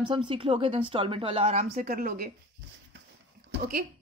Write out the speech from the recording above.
Lump sum सीख लोगे तो इंस्टॉलमेंट वाला आराम से कर लोगे। ओके।